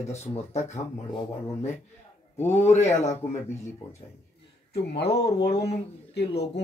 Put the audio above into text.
दिसंबर तक हम मड़वा वाड़वन में पूरे इलाकों में बिजली पहुंचाएंगे। जो मड़वा और वाड़वन के लोगों।